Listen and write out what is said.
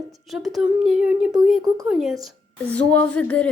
Żeby to nie był jego koniec. Zło wygrywa.